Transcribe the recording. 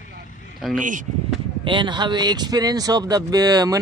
थांनो। And have experience of the.